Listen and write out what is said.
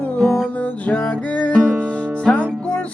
어느 작은 산골.